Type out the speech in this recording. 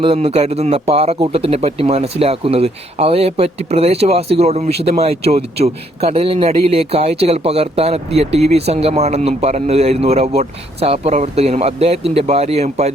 എന്ന് കരുതുന്ന പാറക്കൂട്ടത്തിനെ പറ്റി മനസ്സിലാക്കുന്നത്. അവയെപ്പറ്റി പ്രദേശവാസികളോടും വിശദമായി ചോദിച്ചു. കടലിനടിയിലെ കാഴ്ചകൾ പകർത്താനെത്തിയ TV സംഘമാണെന്നും പറഞ്ഞായിരുന്നു റോബർട്ട് സഹപ്രവർത്തകനും അദ്ദേഹത്തിന്റെ ഭാര്യയും.